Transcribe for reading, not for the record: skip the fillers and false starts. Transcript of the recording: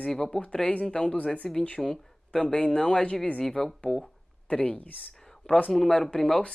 Divisível por 3, então 221 também não é divisível por 3. O próximo número primo é o